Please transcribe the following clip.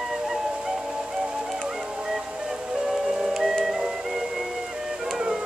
(no speech)